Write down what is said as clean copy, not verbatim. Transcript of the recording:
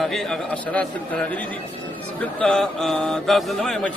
هغې هغه اثرات دلته راغلي دي. دلته دا زه نه وایم.